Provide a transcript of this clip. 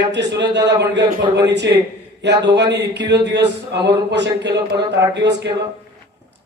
आमचे सुरेशदादा बंडगर परभणीचे, या दोघांनी 21 दिवस अमर उपोषण केलं, परत 8 दिवस केलं.